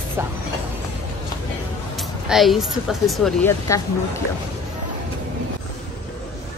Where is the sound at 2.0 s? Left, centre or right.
Centre.